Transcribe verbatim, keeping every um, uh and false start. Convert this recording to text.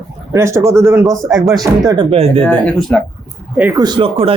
প্রাইসটা কত দেবেন বস? একবার সীমিত একটা প্রাইস দিয়ে দেন। একুশ লাখ। একুশ লক্ষ টাকা।